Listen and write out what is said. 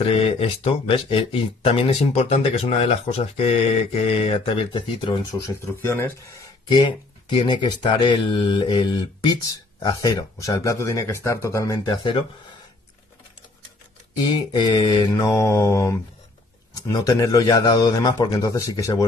Esto, ¿ves? Y también es importante, que es una de las cosas que te advierte Citro en sus instrucciones, que tiene que estar el pitch a cero. O sea, el plato tiene que estar totalmente a cero y no tenerlo ya dado de más, porque entonces sí que se vuelve.